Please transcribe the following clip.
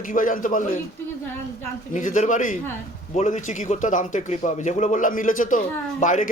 কিভাবে জানতে পারলেন? ওই থেকে জানতে পেরেছি। নিজেদের বাড়ি? হ্যাঁ। বলে দিচ্ছি কি করতে হয়, ধাম থেকে কৃপা হবে। যেগুলো বললাম মিলেছে তো? হ্যাঁ। বাইরে।